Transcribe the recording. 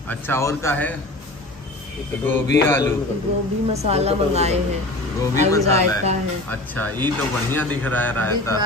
अच्छा और का है? गोभी आलू, गोभी मसाला मंगाए हैं। गोभी मसाला है। अच्छा ये तो बढ़िया दिख रहा है रायता।